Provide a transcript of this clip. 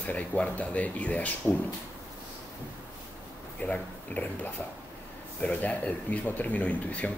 Y cuarta de Ideas 1. Queda reemplazado. Pero ya el mismo término intuición.